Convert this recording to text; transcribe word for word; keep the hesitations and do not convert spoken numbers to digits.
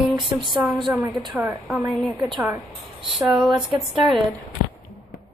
Some songs on my guitar, on my new guitar. So let's get started.